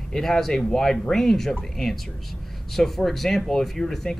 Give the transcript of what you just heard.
It has a wide range of answers. So for example, if you were to think